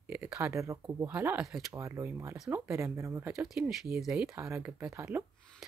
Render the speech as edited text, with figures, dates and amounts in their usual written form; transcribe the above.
ካደረግኩ በኋላ እፈጨዋለሁኝ ማለት ነው። በደንብ ነው የምፈጨው። ትንሽዬ ዘይት አረግበታለሁ።